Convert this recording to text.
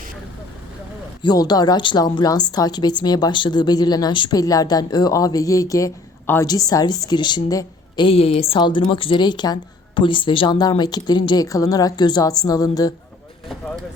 Yolda araçla ambulansı takip etmeye başladığı belirlenen şüphelilerden ÖA ve YG acil servis girişinde EY'ye saldırmak üzereyken polis ve jandarma ekiplerince yakalanarak gözaltına alındı.